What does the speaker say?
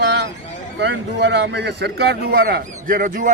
ત્રણ દ્વારા અમે જે સરકાર દ્વારા જે રજૂઆત.